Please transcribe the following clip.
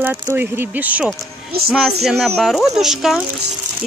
Золотой гребешок. Масляна бородушка.